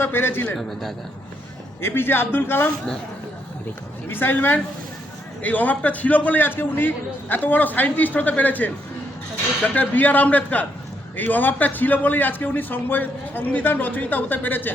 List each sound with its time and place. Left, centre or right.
0.0 s a man's voice: left
0.5 s a man's voice: centre
1.8 s a man's voice: left
4.1 s a man's voice: left